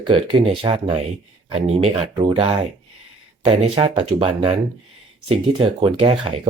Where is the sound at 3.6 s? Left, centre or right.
Right.